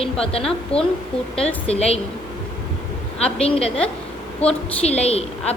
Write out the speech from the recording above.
பார்த்தோன்னா பொன் கூட்டல் சிலை அப்படிங்கிறத பொற்சிலை.